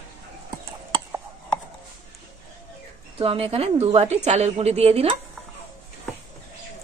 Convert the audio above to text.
তো আমি এখানে 2 বাটি চালের গুঁড়ি দিয়ে দিলাম।